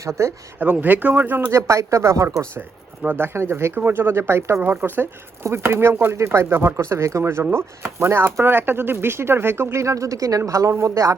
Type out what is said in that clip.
সাথে। এবং ভ্যাকুয়ামের জন্য যে পাইপটা ব্যবহার করছে, আপনারা দেখেন যে ভ্যাকুয়ামের জন্য যে পাইপটা ব্যবহার করছে, খুবই প্রিমিয়াম কোয়ালিটির পাইপ ব্যবহার করছে ভ্যাকুয়ামের জন্য। মানে আপনারা একটা যদি 20 litre vacuum cleaner যদি কিনেন, ভালোর মধ্যে 8